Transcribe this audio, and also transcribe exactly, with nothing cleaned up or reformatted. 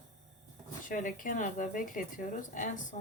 Şöyle kenarda bekletiyoruz. En son.